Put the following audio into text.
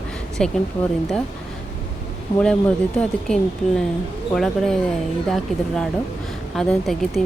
Second ಫ್ಲೋರಿಂದ ಮೂಳೆ ಮುರಿದಿತ್ತು. ಅದಕ್ಕೆ ಒಳಗಡೆ ಇದಾಕಿದ್ರು ರಾಡು, ಅದನ್ನು ತೆಗಿತೀವಿ.